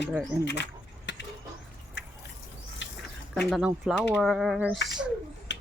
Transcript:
Mother-in-law. Ganda ng flowers.